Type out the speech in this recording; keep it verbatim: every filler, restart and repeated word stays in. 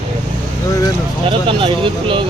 ఇరవై వేలు సంవత్సరానికి ఇస్తామన్నారు.